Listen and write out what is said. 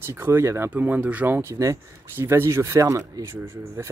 Petit creux, il y avait un peu moins de gens qui venaient. Je dis vas-y, je ferme et je vais faire.